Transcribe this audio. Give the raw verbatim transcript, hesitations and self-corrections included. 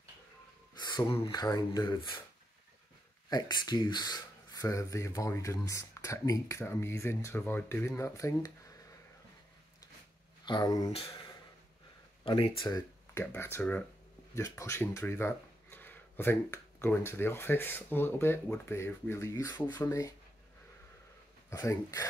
some kind of excuse for the avoidance technique that I'm using to avoid doing that thing. And I need to get better at just pushing through that. I think going to the office a little bit would be really useful for me. I think